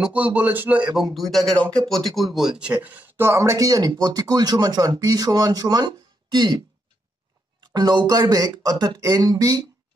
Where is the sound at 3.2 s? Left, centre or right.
Right.